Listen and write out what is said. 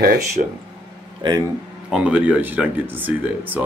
Passion. And on the videos you don't get to see that, so.